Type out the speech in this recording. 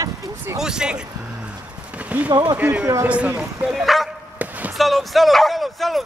Úszik. Giga, hova tűntél már? Szalom, szalom, szalom, szalom!